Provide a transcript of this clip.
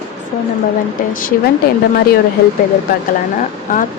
so நம்ம வந்துட்டு சிவன்ட்டு எந்த மாதிரி ஒரு ஹெல்ப் எதிர்பார்க்கலான்னா,